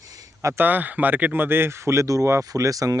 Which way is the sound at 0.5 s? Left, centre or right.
Right.